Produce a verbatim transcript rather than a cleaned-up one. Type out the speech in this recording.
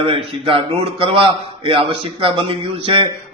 હવે સીધા દૂર કરવા એ આવશ્યકતા બની ગયું છે.